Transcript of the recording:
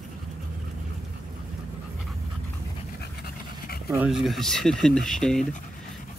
I'll just go sit in the shade.